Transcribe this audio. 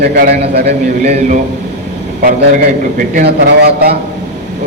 ఎక్కడైనా సరే మీ విలేజ్లో ఫర్దర్గా ఇప్పుడు పెట్టిన తర్వాత.